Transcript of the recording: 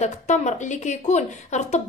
داك التمر اللي كيكون رطب.